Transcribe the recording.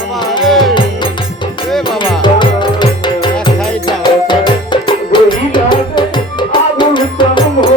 এ বাবা, এক সাইড দাও, এক সাইড। আবুল।